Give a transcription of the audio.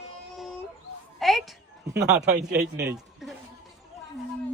8। না, 28 নেই।